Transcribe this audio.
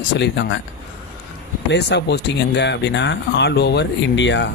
சொல்லியிருக்காங்க. Place of posting எங்கே அப்படின்னா ஆல் ஓவர் இந்தியா.